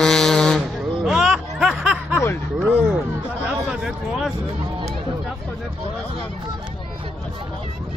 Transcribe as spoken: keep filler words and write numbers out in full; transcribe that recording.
Schön. Das darf doch nicht wahr sein. Das darf doch nicht wahr sein.